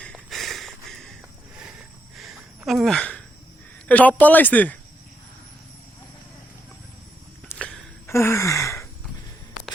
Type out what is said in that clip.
আল্লাহ, সব পালাইছে।